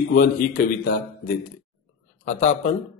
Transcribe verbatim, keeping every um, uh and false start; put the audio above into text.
शिकवण ही कविता देते. आता आपण.